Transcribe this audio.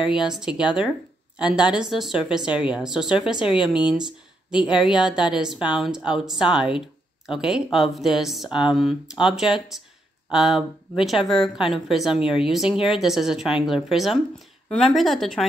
Areas together, and that is the surface area. So surface area means the area that is found outside, okay, of this object, whichever kind of prism you're using here. This is a triangular prism. Remember that the